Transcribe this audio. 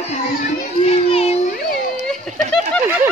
Hari Minggu.